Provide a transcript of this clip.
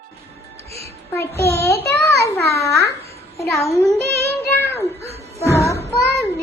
Potatoes are round and round, purple.